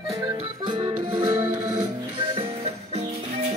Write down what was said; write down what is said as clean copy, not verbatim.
(no speech)